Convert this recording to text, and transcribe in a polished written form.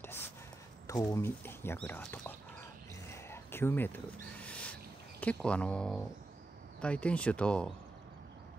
です。遠見櫓跡、9メートル。結構大天守と。